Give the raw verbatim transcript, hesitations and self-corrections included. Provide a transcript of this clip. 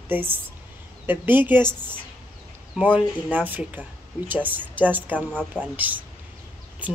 There's the biggest mall in Africa which has just come up and it's.